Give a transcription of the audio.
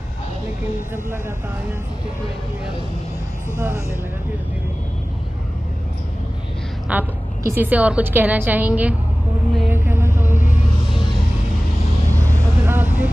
लेकिन जब लगातार यहाँ से ट्रीटमेंट लिया तो सुधार आने लगा धीरे धीरे। आप किसी से और कुछ कहना चाहेंगे? और मैं ये कहना चाहूँगी, अगर आपके।